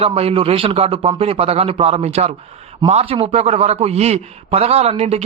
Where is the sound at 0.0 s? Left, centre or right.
Right.